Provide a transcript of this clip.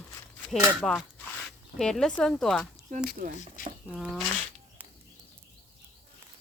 เพจบ่ เพจหรือส่วนตัว ส่วนตัว อ๋อ